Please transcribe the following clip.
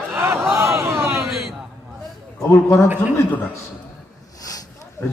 কবুল করার জন্যই তো ডাকছি।